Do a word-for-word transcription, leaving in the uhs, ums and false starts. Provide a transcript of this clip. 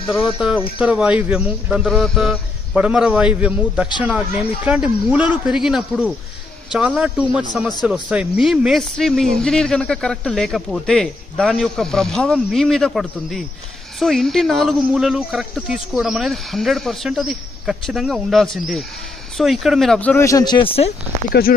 తర్వాత ఉత్తర వాయువ్యము, దాని తర్వాత పడమర వాయువ్యము, దక్షిణాగ్నేయం, ఇట్లాంటి మూలలు పెరిగినప్పుడు చాలా టూ మచ్ సమస్యలు వస్తాయి. మీ మేస్త్రి, మీ ఇంజనీర్ కనుక కరెక్ట్ లేకపోతే దాని యొక్క ప్రభావం మీ మీద పడుతుంది. సో ఇంటి నాలుగు మూలలు కరెక్ట్ తీసుకోవడం అనేది హండ్రెడ్ పర్సెంట్ అది ఖచ్చితంగా ఉండాల్సిందే. సో ఇక్కడ మీరు అబ్జర్వేషన్ చేస్తే ఇక్కడ చూడండి.